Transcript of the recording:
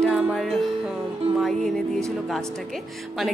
এটা আমার মাই এনে দিয়েছিল গাছটাকে, মানে।